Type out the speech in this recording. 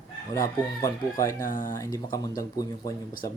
Wala pong kwan po kahit na hindi makamundag po yung kwan yung basta.